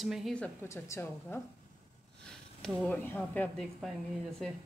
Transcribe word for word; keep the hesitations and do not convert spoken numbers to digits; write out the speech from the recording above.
में ही सब कुछ अच्छा होगा। तो यहाँ पे आप देख पाएंगे जैसे।